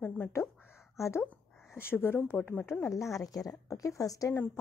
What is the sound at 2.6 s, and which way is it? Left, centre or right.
A woman's voice, left.